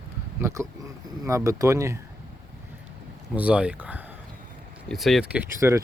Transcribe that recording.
На бетоні мозаїка. І це є таких 4.